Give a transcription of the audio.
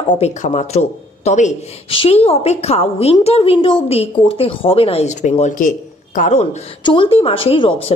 অপেক্ষা মাত্র। তবে সেই অপেক্ষা উইন্টার উইন্ডো অবধি করতে হবে না ইস্টবেঙ্গলকে, কারণ চলতি মাসেই রবসন।